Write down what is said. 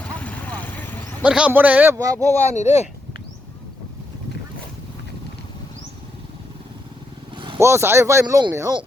มันข้ามบ่ได้เด้ เพราะว่านี่เด้ เพราะสายไฟมันลงนี่ เฮา